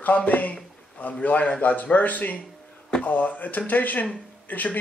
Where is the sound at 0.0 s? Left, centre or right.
Left.